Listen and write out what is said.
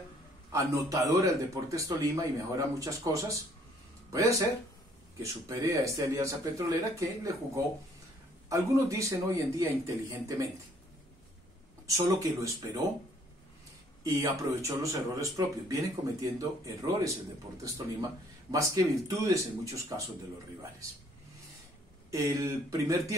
Anotadora el Deportes Tolima y mejora muchas cosas. Puede ser que supere a esta Alianza Petrolera que le jugó, algunos dicen hoy en día inteligentemente, solo que lo esperó y aprovechó los errores propios. Viene cometiendo errores el Deportes Tolima, más que virtudes en muchos casos de los rivales. El primer tiempo.